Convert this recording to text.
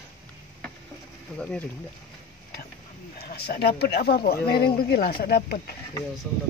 Agak miring dak? Asak dapet apa-apa, miring beginilah, asak dapet. Iya, asal dapet.